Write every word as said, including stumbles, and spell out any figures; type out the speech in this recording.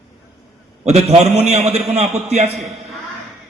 ওদের ধর্ম নিয়ে আমাদের কোনো আপত্তি আছে?